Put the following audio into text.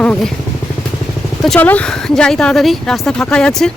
আমাকে। তো চলো যাই তাড়াতাড়ি, রাস্তা ফাঁকাই আছে।